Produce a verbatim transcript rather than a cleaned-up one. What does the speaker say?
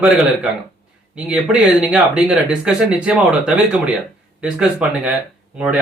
நண்பர்கள் இருக்காங்க. நீங்க எப்படி எழுதுனீங்க அப்படிங்கிற டிஸ்கஷன் நிச்சயமா அவரோட தவிர்க்க முடியாது. டிஸ்கஸ் பண்ணுங்க. உங்களுடைய.